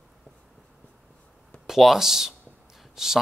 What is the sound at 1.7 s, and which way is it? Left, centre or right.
Speech, centre.